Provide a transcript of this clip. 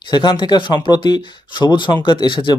সেখান থেকে সম্প্রতি সবুজ সংকেত এসেছে।